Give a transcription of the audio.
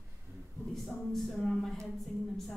All these songs swim around my head singing themselves.